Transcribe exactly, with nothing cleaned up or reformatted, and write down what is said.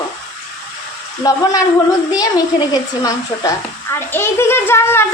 লবণ আর হলুদ দিয়ে মেখে রেখেছি মাংসটা। আর এইদিকে জানলাটা।